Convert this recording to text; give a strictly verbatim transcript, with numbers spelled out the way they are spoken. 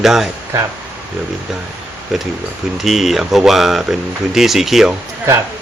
ได้ ครับ เรือวิ่งได้ ก็ถือว่าพื้นที่อัมพวาเป็นพื้นที่สีเขียว ครับ